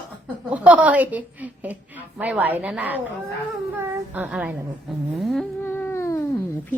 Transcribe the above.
โอ้ย ไม่ไหวนะน่ะ เอออะไรล่ะลูก พี่